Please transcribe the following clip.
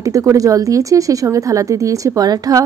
বাটিতে করে জল দিয়েছে, সেই সঙ্গে থালাতে দিয়েছে পরাঠা।